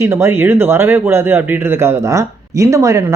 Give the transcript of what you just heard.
இந்த மாதிரி எழுந்து வரவே கூடாது அப்படின்றதுக்காக தான் இந்த மாதிரியான.